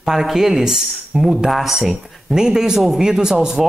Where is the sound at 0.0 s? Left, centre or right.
Centre.